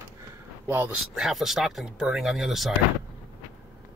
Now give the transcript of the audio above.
While the half of Stockton's burning on the other side.